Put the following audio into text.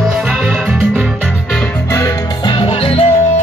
Óyelo.